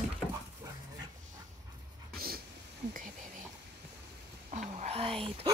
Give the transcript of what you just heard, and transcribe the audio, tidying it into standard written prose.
Okay, baby. All right.